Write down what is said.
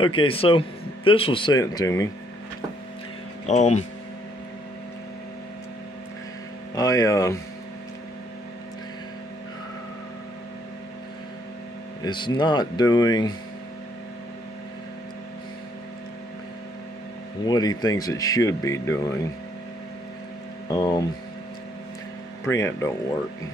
Okay, so this was sent to me. It's not doing what he thinks it should be doing. Preamp don't work.